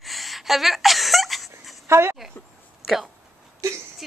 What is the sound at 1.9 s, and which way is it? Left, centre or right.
Speech, right.